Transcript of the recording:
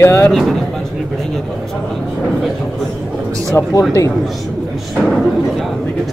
Are supporting.